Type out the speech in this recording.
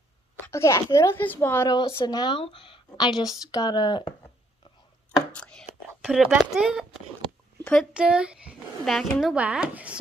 Okay, I filled up his bottle, so now I just gotta put the back in the wax.